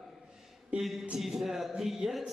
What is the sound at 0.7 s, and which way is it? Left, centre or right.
Speech, right.